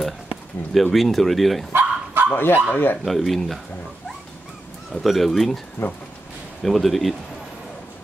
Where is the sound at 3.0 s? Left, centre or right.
Centre.